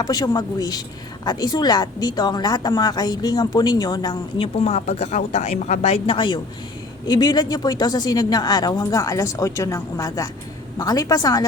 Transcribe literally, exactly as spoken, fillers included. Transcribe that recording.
Tapos yung mag-wish at isulat dito ang lahat ng mga kahilingan po ninyo ng inyong pong mga pagkakautang ay makabayad na kayo. Ibilad niyo po ito sa sinag ng araw hanggang alas otso ng umaga. Makalipas ang alas